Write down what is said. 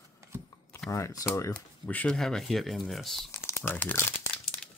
All right, so if we should have a hit in this right here.